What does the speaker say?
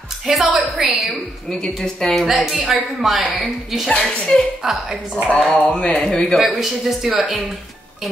Here's our whipped cream. Let me get this thing ready. Let me open mine. You should open it. Oh, opens this. Oh man, here we go. But we should just do it in.